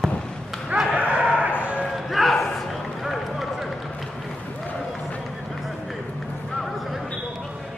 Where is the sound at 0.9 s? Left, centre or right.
Right.